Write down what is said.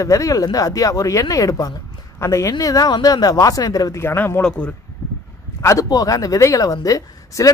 விதைகள்லேருந்து ஒரு எண்ணெய் எடுப்பாங்க. அந்த எண்ணெய் தான் வந்து அந்த வாசனை திரவியத்துக்கான மூலக்கூறு. அது போக அந்த விதைகளை வந்து சில